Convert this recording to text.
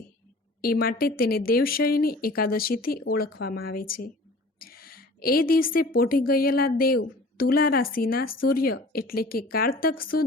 એ માટે તેને દેવશયની એકાદશીથી ઓળખવામાં આવે છે. એ દિવસે પોઢી ગયેલા દેવ તુલા રાશિના સૂર્ય એટલે કે કારતક સુદ.